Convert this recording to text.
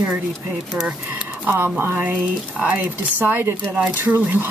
Paper. I've decided that I truly